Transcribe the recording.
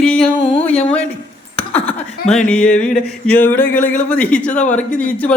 മണി എവിടെ എവിടെ കിളകിളപ്പ് നീച്ചതാ വറക്കി നീച്ച്.